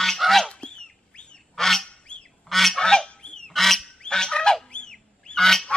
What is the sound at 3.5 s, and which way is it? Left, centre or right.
Goose, centre.